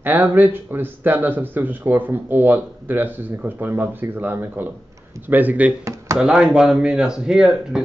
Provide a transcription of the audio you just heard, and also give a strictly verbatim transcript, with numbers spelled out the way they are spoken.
Average of the standard substitution score from all the residues in the corresponding multiple sequence alignment column. So basically, so align one amino acid here to the